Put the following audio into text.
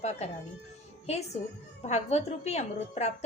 करावी. हे सूत, भागवतरूपी अमृत प्राप्त.